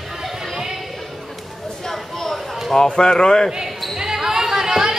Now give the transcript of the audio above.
Vamos, Ferro, eh.